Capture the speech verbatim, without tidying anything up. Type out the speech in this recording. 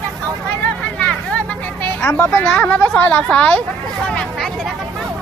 เขาไปเริ่มพันลาดเลยมันให้เตะ อ่ะบ่เป็นหยังให้มันไปซอยหลักสาย มันคือซอยหลักสายเสร็จแล้วมันเมา